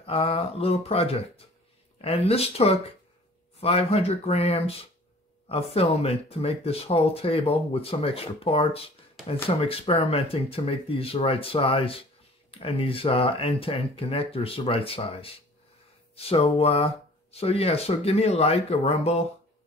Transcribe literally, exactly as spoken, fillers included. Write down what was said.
uh, little project. And this took five hundred grams of filament to make this whole table with some extra parts and some experimenting to make these the right size and these, uh, end-to-end connectors the right size. So, uh, so yeah, so give me a like, a rumble.